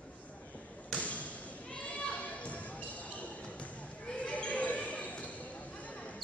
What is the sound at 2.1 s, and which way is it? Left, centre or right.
Basketball bounce, left.